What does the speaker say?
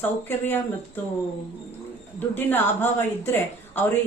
ಸೌಕರ್ಯ ಮತ್ತು ದುಡ್ಡಿನ ಅಭಾವ ಇದ್ದರೆ ಅವರೇ.